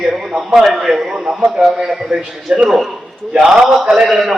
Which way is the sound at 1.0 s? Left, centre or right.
Right.